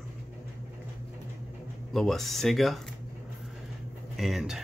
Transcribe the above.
Loaisiga and